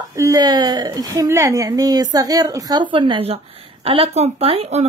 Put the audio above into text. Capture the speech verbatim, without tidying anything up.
الحملان، يعني صغير الخروف والنعجه. À la campagne on.